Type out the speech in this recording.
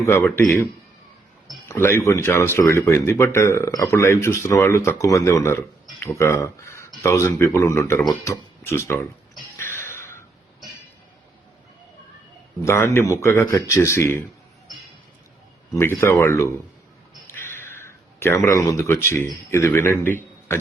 కాబట్టి లైవ్ కొన్ని ఛానల్స్లో వెళ్ళిపోయింది. బట్ అప్పుడు లైవ్ చూస్తున్న వాళ్ళు తక్కువ మందే ఉన్నారు, ఒక 1000 పీపుల్ ఉండుంటారు మొత్తం చూసిన వాళ్ళు. దాన్ని ముక్కగా కట్ చేసి మిగతా వాళ్ళు కెమెరాల ముందుకొచ్చి ఇది వినండి అని.